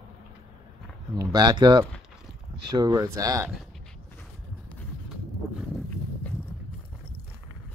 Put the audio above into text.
I'm gonna back up, show you where it's at.